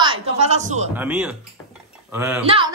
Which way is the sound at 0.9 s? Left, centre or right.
Centre.